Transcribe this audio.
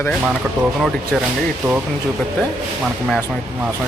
మనకు టోకెన్ ఒకటి ఇచ్చారండి. ఈ టోకెన్ చూపిస్తే మనకు మాంసం.